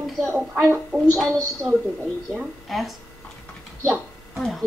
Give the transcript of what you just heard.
Want op ons eiland zit er ook nog eentje. Echt? Ja. Oh ja.